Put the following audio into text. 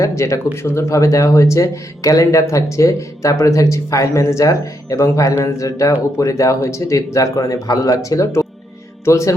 যেটা খুব সুন্দরভাবে দেওয়া হয়েছে। ক্যালেন্ডার থাকছে, তারপরে থাকছে ফাইল ম্যানেজার এবং ফাইল ম্যানেজারটা উপরে দেওয়া হয়েছে, যার কারণে ভালো লাগছিল। টুলসের।